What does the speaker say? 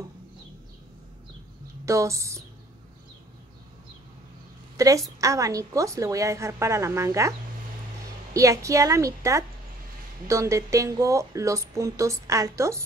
2, 3 abanicos le voy a dejar para la manga. Y aquí a la mitad donde tengo los puntos altos.